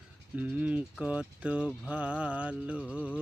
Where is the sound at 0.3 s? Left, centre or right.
Centre.